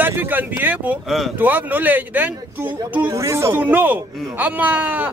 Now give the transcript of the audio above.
That we can be able to have knowledge, then to know ama.